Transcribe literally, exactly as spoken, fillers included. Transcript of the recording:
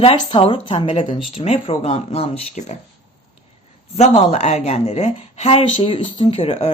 Birer savruk tembele dönüştürmeye programlanmış gibi. Zavallı ergenleri her şeyi üstünkörü.